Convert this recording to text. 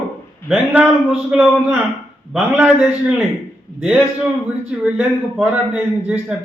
బెంగాల్ ముసుగులో ఉన్న బంగ్లాదేశీల్ని దేశం విడిచి వెళ్లేందుకు పోరాటం చేసినట్టు.